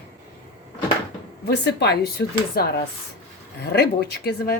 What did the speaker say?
Висипаю сюди зараз грибочки зверху.